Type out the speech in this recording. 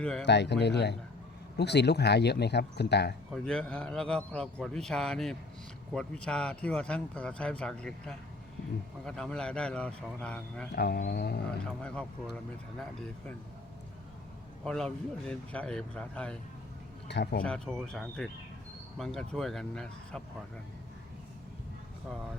รื่อยๆ ไต่ขึ้นเรื่อยๆ ลูกศิษย์ลูกหาเยอะไหมครับ คุณตา ก็เยอะฮะแล้วก็เรากวดวิชานี่กวดวิชาที่ว่าทั้งภาษาไทยภาษาอังกฤษนะมันก็ทำให้รายได้เราสองทางนะ อ๋อ ทำให้ครอบครัวเรามีฐานะดีขึ้น เพราะเราเรียนวิชาเอกภาษาไทย ครับผม วิชาโทภาษาอังกฤษ มันก็ช่วยกันนะ support กันก็